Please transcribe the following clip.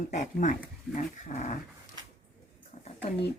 แตกใหม่นะคะ ขอตัดตัวนี้